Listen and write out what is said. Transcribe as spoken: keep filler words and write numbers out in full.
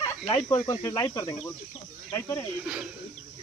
Live कौन कौन से लाइव कर देंगे, बोल लाइव करें यूट्यूब पर।